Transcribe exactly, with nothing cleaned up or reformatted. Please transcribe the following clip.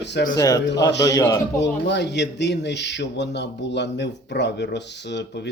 Все розповіла, Все, від А до що Я. Була єдине, що вона була не вправі розповідати.